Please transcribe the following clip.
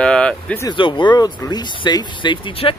This is the world's least safe safety check.